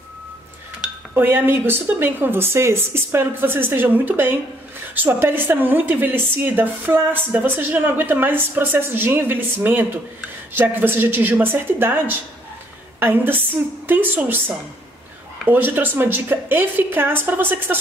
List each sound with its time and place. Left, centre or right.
1.1 s a woman's voice: right
15.4 s a woman's voice: right